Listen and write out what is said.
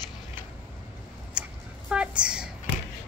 But